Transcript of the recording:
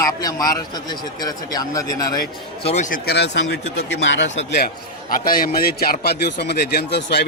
आपल्या महाराष्ट्रातल्या शेतकऱ्यासाठी अंदाज देणार आहे. सर्व शेतकऱ्याला सांगू इच्छितो की महाराष्ट्रातल्या आता यामध्ये 4-5 दिवसामध्ये ज्यांचं सोयाबीन.